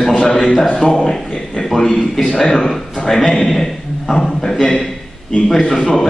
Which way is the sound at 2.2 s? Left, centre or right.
Centre.